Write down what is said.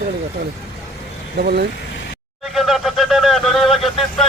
99. ಕೇಂದ್ರ ಪ್ರತಿಭಟನೆ ನಡೆಯುವ ಗೆದ್ದಿಸ್ತಾ.